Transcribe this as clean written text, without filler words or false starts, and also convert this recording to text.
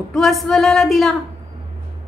मोटू अस्वलाला दिला.